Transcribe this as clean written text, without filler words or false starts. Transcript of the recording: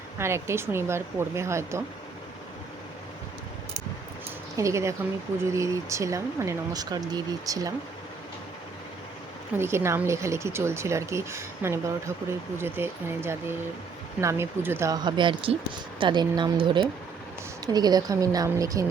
আর একটাই শনিবার পড়বে হয়তো। এদিকে দেখো আমি পুজো দিয়ে দিচ্ছিলাম, মানে নমস্কার দিয়ে দিচ্ছিলাম। ওদিকে নাম লেখালেখি চলছিল আর কি, মানে বড় ঠাকুরের পুজোতে মানে যাদের নামে পুজো দেওয়া হবে আর কি, তাদের নাম ধরে। এদিকে দেখো আমি নাম লিখে।